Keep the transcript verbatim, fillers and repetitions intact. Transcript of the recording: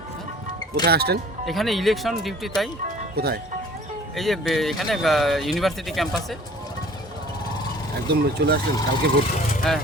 কোথায় আসলেন? এখানে ইলেকশন ডিউটি তাই। কোথায়? এই যে বে- এখানে ইউনিভার্সিটি ক্যাম্পাসে। একদম চলে আসলেন, কালকে ভোট। হ্যাঁ।